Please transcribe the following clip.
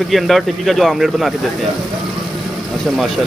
की अंडा और टिक्की का जो आमलेट बना के देते हैं। अच्छा, माशाल्लाह।